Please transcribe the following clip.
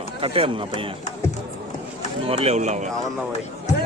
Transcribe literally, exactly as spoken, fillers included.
கட்டையா இருந்தா பையன் இன்னும் வரலையா உள்ள அவன்? அவன் தான்.